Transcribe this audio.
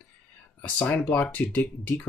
Assign block to